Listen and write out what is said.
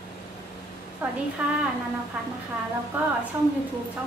สวัสดีค่ะ นานาพัฒน์นะคะ แล้วก็ช่อง YouTube ช่อง